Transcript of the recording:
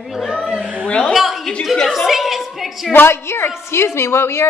Really? Well, did you see his picture? What year? Excuse me, what year?